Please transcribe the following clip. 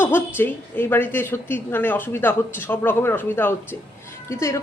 হচ্ছেই, এই বাড়িতে সত্যি মানে অসুবিধা হচ্ছে, সব রকমের অসুবিধা হচ্ছে, কিন্তু এরকম।